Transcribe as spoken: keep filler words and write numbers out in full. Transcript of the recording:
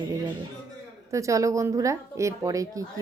লেগে যাবে। তো চলো বন্ধুরা, এরপরে কি কি।